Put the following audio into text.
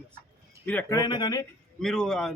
మీరు ఎక్కడైనా కానీ మీరు.